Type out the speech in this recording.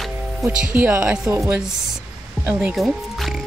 Which here I thought was illegal.